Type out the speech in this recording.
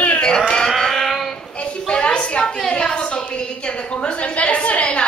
Έχει περάσει από τη μία φωτοπύλη και ενδεχομένως να έχει περάσει από την άλλη.